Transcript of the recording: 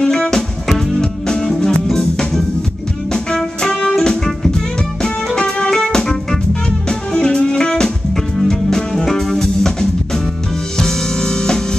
(no speech)